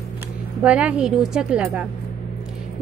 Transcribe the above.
बड़ा ही रोचक लगा।